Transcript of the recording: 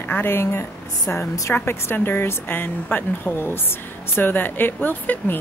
Adding some strap extenders and buttonholes so that it will fit me.